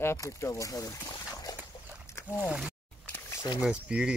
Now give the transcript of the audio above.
Epic doubleheader. Oh, Sunless beauty.